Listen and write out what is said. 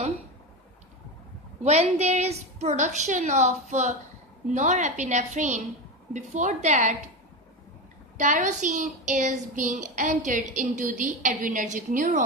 When there is production of norepinephrine, before that tyrosine is being entered into the adrenergic neuron.